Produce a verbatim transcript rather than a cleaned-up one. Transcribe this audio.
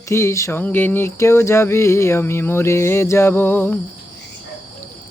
সঙ্গে নি কেউ যাবি, আমি মরে যাব।